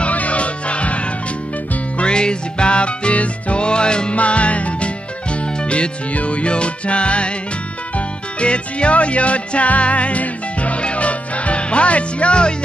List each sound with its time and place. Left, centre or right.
0.0 s music: left
4.2 s music: left
8.4 s music: left